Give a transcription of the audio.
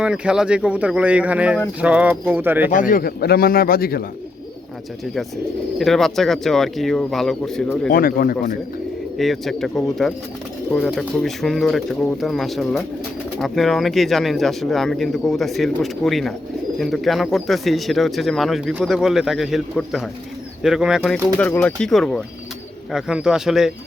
খেলা যে কবুতরগুলো এইখানে সব কবুতর এখানে। এটা মানে বাজি খেলা। আচ্ছা ঠিক আছে, এটার বাচ্চা কাচ্চাও আর কি ও ভালো করছিল, result অনেক, অনেক, করছে। অনেক। এই হচ্ছে একটা কবুতর, কবুতরটা খুবই সুন্দর একটা কবুতর মাশাআল্লাহ। আপনারা অনেকেই জানেন যে আসলে আমি কিন্তু কবুতর সেল পোস্ট করি না, কিন্তু কেন করতেছি সেটা হচ্ছে যে মানুষ বিপদে পড়লে তাকে হেল্প করতে হয়। যেরকম এখন এই কবুতরগুলো কি করব, এখন তো আসলে।